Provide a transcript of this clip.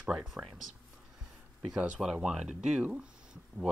Sprite frames, because what I wanted to do